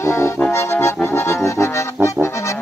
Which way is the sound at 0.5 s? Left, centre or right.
Left.